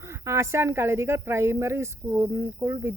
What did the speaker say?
Asan കളരികൾ primary school.